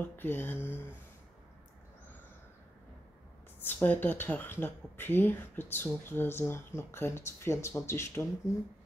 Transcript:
Morgen. Zweiter Tag nach OP, beziehungsweise noch keine 24 Stunden.